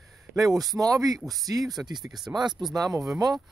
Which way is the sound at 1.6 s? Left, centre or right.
Centre.